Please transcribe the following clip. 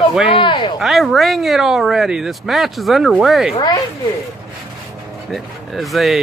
Wayne, I rang it already. This match is underway. Rang it. It is a